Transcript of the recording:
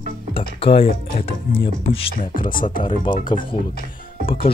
Такая это необычная красота рыбалка в холод. Покажу.